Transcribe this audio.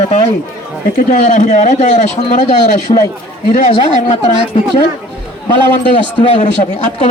Toi, ekke joyera phire ore, joyera sonmore, joyera sulai. Idu eja ekmatro ek picche, bala bande gastu guri sabi. Atko.